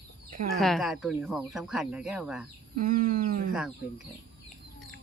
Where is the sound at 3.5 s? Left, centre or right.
Centre.